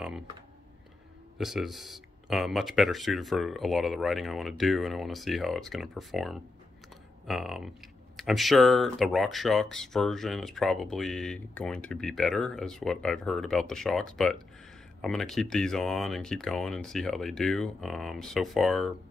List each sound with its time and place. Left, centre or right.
1.4 s speech: centre